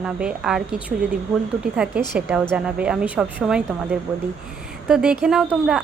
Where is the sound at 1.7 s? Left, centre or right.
Centre.